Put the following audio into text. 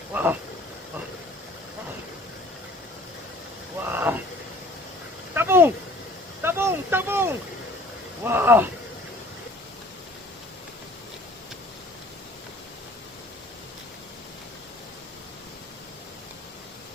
Wah. Wah. Tabung! Tabung! Tabung! Wah.